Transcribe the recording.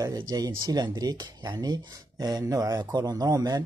جايين cylindriques، يعني نوع colonne romaine.